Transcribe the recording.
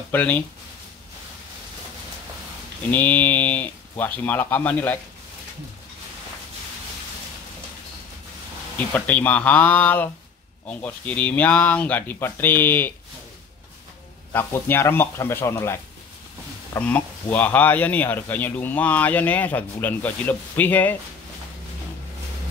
Tebel nih. Ini buah si malakama nih, Lek. Dipetri mahal, ongkos kirimnya nggak dipetri. Takutnya remek sampai sono, Lek. Remek bahaya nih, harganya lumayan nih, satu bulan gaji lebih ya.